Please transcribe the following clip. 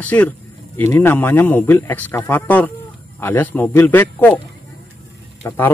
Pasir. Ini namanya mobil ekskavator alias mobil beko. Kita taruh.